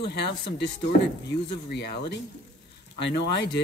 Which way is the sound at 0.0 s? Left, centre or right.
Left.